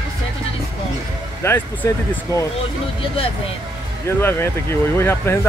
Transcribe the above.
10% de desconto. 10% de desconto. Hoje no dia do evento. Dia do evento aqui hoje. Hoje é a